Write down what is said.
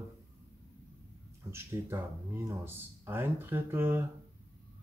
Dann steht da minus ein Drittel.